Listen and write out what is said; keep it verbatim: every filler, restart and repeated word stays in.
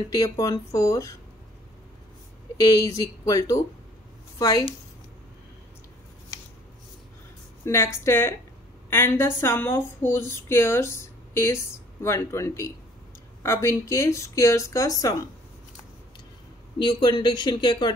Twenty upon four, a is equal to five. Next है and the sum of whose squares is one twenty. अब इनके squares का सम new condition के according.